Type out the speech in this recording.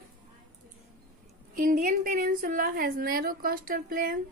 Indian Peninsula has narrow coastal plain.